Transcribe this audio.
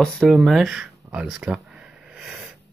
Hostel Mesh, alles klar.